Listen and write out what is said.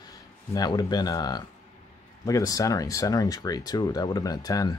And that would have been a, look at the centering. Centering's great too. That would have been a 10.